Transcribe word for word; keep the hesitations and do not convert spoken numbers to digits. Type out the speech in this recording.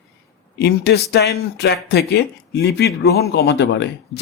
Intestine tract থেকে lipid গ্রহণ কমাতে পারে।